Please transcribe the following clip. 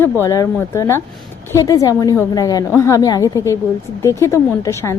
বলার মতো না। খেতে যেমনই হোক না কেন, আমি আগে থেকেই বলছি, দেখে তো মনটা শান্তি।